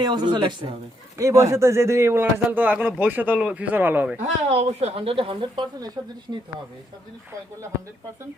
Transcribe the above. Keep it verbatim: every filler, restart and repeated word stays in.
এই অবস্থা চলে আসছে। হবে। এই বয়সে তো যে দুই এই বললাম, তাহলে তো এখনো ভবিষ্যৎ ফিউচার ভালো হবে। হ্যাঁ, অবশ্যই hundred hundred percent এসব জিনিস নিতে হবে। এসব জিনিস ক্রয় করলে হান্ড্রেড পার্সেন্ট।